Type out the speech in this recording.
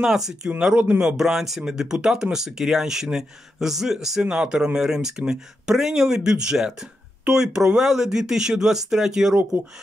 15 народними обранцями, депутатами Сокирянщини з сенаторами римськими прийняли бюджет. Той провели 2023 року.